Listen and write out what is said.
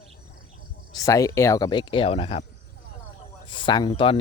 ไซส์ L กับ XL นะครับ สั่งตอน